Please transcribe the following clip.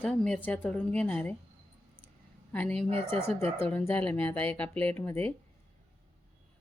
मिरच्या तळून घेणार आहे आणि मिरच्यासुद्धा तळून झाल्या. मी आता एका प्लेटमध्ये.